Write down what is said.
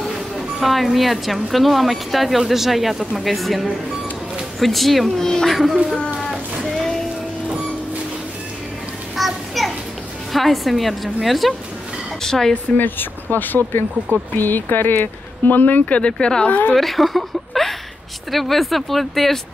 Hai, mergem, că nu l-am achitat, el deja ia tot magazinul. Fugim! Hai să mergem. Mergem? Așa e să mergi la shopping cu copiii care mănâncă de pe rafturi și trebuie să plătești.